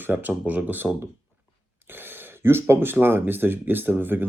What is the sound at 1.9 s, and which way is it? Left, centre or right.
Speech, right.